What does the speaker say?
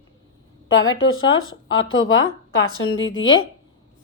Tomato sauce অথবা কাসুন্দি দিয়ে।